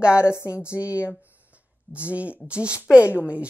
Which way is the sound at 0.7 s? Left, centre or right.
Left.